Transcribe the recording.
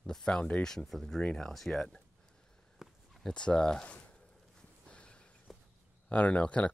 the foundation for the greenhouse yet. It's, I don't know, kind of